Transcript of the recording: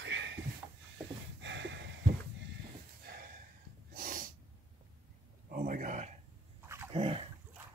Oh my God. Okay.